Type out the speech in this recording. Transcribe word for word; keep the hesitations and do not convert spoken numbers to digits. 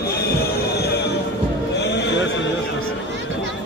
Yes, yes, yes.